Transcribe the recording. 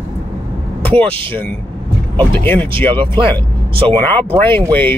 portion of the energy of the planet. So when our brainwave